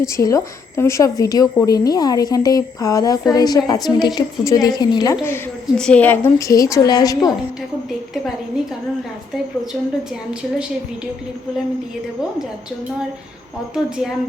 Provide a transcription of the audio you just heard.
ছিল, তো আমি সব ভিডিও করিনি। আর এখানটায় খাওয়া দাওয়া করে এসে 5 মিনিট একটু পুজো দেখে নিলাম, যে একদম খেয়েই চলে আসবো। অনেক ঠাকুর দেখতে পারিনি কারণ রাস্তায় প্রচণ্ড জ্যাম ছিল, সেই ভিডিও ক্লিপগুলো আমি দিয়ে দেবো, যার জন্য আর অত জ্যাম।